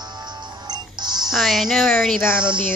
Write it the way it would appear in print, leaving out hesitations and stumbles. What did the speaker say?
Hi, I know I already battled you.